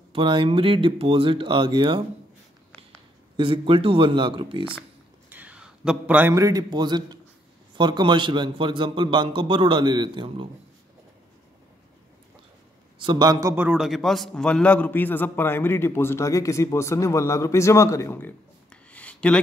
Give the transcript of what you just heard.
Primary deposit आ गया is equal to 1 lakh rupees. The primary deposit for commercial bank, for example Bank of Baroda ले लेते हैं हम लोग। सो बैंक ऑफ बड़ौदा के पास 1 lakh rupees as a primary deposit आ गया, किसी पर्सन ने 1 लाख रुपीज जमा करे होंगे। ये लाइक।